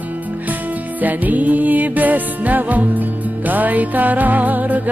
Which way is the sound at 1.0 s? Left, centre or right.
Right.